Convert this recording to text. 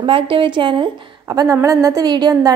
Back to our channel. അപ്പം നമ്മൾ ഇന്നത്തെ വീഡിയോ.